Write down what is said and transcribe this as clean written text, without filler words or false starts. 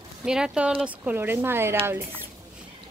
Mira todos los colores maderables.